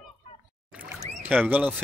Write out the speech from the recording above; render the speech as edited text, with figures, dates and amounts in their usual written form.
Okay, we've got a little